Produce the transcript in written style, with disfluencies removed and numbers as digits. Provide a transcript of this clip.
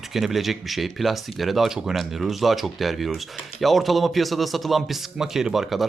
Tükenebilecek bir şey. Plastiklere daha çok önem veriyoruz, daha çok değer veriyoruz. Ya ortalama piyasada satılan bir sıkma kehribar kadar.